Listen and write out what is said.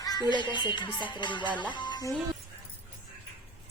ಇವಳೆಕಾಯಿ set ಬಿಸಾಕಿರೋದು ಹೂವು ಅಲ್ಲ.